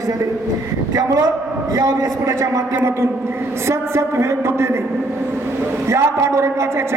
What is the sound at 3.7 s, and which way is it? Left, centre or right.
A man's voice, right.